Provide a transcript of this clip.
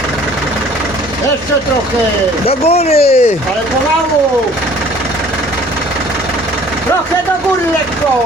Jeszcze trochę. Do góry! Ale pomału. Trochę do góry lekko.